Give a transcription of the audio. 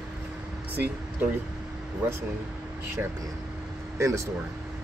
C3 Wrestling Champion. End of story.